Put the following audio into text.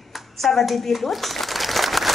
Zava-dehibe loatra.